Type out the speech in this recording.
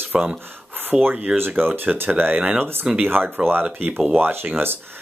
From 4 years ago to today, and I know this is going to be hard for a lot of people watching us.